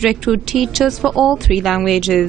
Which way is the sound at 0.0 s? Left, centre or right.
Centre.